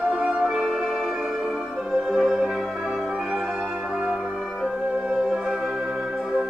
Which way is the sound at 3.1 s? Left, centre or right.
Right.